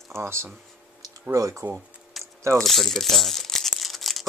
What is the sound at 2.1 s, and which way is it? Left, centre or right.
Mechanisms, centre.